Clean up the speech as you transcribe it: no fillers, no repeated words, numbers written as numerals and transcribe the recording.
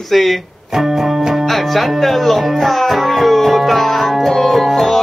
สี่ ฉันเดินหลงทางอยู่ตามผู้คน